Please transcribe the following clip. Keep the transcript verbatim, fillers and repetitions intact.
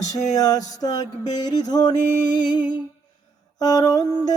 সে আজ তাকবীর ধ্বনি আনন্দে।